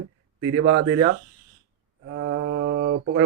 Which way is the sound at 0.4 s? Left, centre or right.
Right.